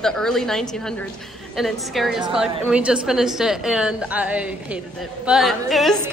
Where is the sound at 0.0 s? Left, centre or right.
Centre.